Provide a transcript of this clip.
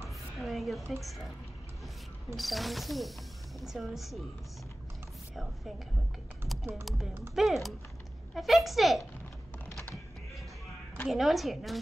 I'm going to go fix them. And someone's here. And someone sees. They'll think I'm a good guy. Boom, boom, boom. I fixed it! Okay, no one's here. No one's